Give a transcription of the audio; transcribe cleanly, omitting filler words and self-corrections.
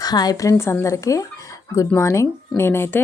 Hi friends, అందరికీ good morning. నేనైతే